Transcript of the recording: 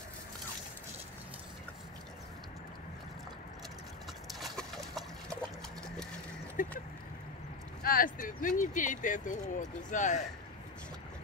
Астрид, ну не пей ты эту воду, зая.